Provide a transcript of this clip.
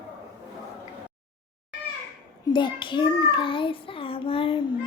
দেখেন গাইস, আমার।